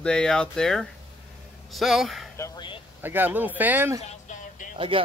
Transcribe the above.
Day out there. So I got a little fan. I got